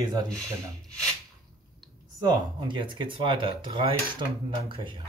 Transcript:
Hatte ich drin. So, und jetzt geht's weiter. 3 Stunden lang köcheln.